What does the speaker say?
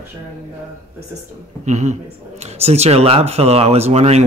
And the system, basically. Since you're a lab fellow, I was wondering